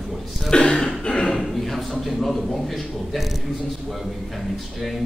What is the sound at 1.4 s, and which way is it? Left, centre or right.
A man's voice, centre.